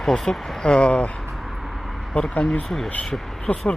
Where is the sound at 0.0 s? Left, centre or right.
Centre.